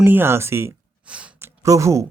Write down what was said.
শুনিয়া আসি। প্রভু।